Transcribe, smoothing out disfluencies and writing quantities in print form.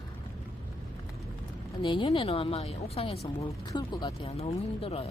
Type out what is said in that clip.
내년에는 아마 옥상에서 못 키울 것 같아요. 너무 힘들어요.